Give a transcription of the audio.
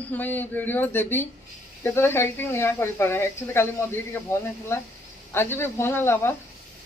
ମୁଇଁ ଭିଡ଼ିଓ ଦେବି, କେତେବେଳେ ଏଡ଼ିଟିଂ ନିହା କରିପାରେ। ଆକ୍ଚୁଆଲି କାଲି ମୋ ଦିହ ଟିକେ ଭଲ୍ ନାଇଁ ଥିଲା, ଆଜି ବି ଭଲ୍ ନାଇଁ ଲାଗ୍ବା।